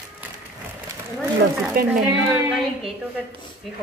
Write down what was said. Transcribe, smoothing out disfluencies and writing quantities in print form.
Lawm txiv pej me.